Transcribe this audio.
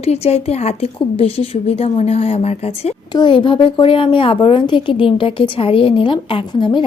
চাইতে হাতে খুব বেশি সুবিধা মনে হয় আমার কাছে। তো এইভাবে করে আমি আবরণ থেকে ডিমটাকে ছাড়িয়ে নিলাম। এখন আমি